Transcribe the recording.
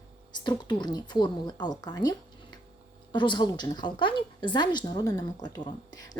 Структурні формули алканів, розгалуджених алканів за міжнародною номенклатурою.